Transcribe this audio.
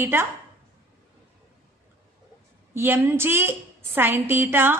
Theta, mg sin theta.